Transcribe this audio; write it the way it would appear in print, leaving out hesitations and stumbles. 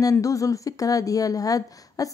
ندوزو الفكرة ديال هاد.